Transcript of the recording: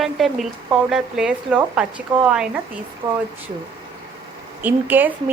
అంటే milk powder ప్లేస్లో పచ్చికోవా అయినా తీసుకోవచ్చు. In case.